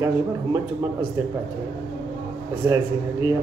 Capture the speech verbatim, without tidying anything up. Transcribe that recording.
كنجبرهم أنتم الأصدقاء ديالي عزازين عليا.